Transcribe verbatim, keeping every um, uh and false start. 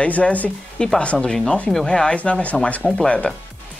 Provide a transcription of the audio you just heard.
dez S e passando de nove mil reais na versão mais completa.